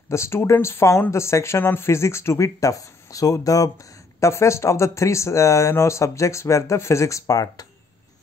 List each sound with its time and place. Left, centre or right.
0.1 s speech: left